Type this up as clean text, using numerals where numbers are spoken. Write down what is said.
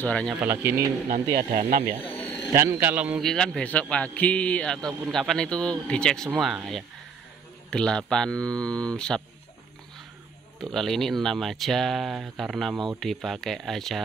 Suaranya apalagi ini nanti ada 6 ya. Dan kalau mungkin kan besok pagi ataupun kapan itu dicek semua ya. 8 sub. Untuk kali ini 6 aja karena mau dipakai acara.